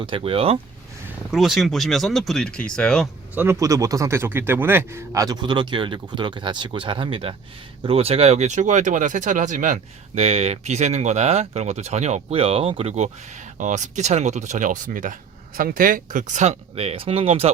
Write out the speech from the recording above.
되고요. 그리고 지금 보시면 썬루프도 이렇게 있어요. 썬루프도 모터 상태 좋기 때문에 아주 부드럽게 열리고 부드럽게 닫히고 잘합니다. 그리고 제가 여기 출고할 때마다 세차를 하지만 네, 비 새는 거나 그런 것도 전혀 없고요. 그리고 습기 차는 것도 전혀 없습니다. 상태 극상. 네, 성능 검사.